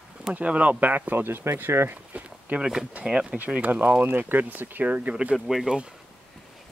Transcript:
Once you have it all backfilled, just make sure, give it a good tamp, make sure you got it all in there good and secure, give it a good wiggle.